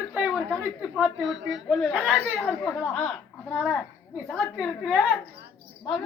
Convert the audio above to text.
ஒரு கணித்து பார்த்து விட்டு பிறகு யார் போகலாம். அதனால நீ சாத்திரத்திலே.